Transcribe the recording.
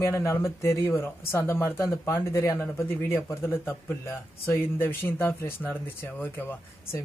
நிலைமை தெரிய வரும். ஸோ அந்த மாதிரி தான் அந்த பாண்டித்துரை அண்ணனை பற்றி வீடியோ போகிறதுல தப்பு இல்லை. ஸோ இந்த விஷயம் தான் ஃப்ரெண்ட்ஸ் நடந்துச்சு. ஓகேவா? ஸோ.